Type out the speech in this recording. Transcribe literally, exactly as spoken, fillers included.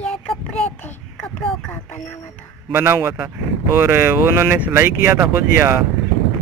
ये कपड़े थे, कपड़ों का बना हुआ था। बना हुआ था। और वो उन्होंने सिलाई किया था खुद या?